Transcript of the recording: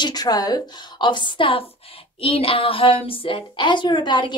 Trove of stuff in our homes that as we're about to get